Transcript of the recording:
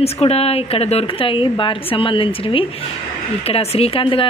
కూడా ఇక్కడ దొరుకుతాయి బార్కి సంబంధించినవి. ఇక్కడ శ్రీకాంత్ గారు.